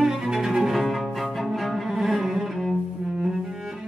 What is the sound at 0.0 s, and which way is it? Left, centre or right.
Cello, centre.